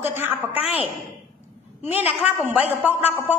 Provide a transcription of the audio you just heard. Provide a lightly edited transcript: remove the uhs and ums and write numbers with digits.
គិតថាអត់ប្រកែមានអ្នកខ្លះ8កំប៉ុង10កំប៉ុង។